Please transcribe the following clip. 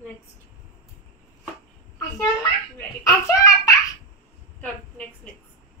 Next. Come, next, next.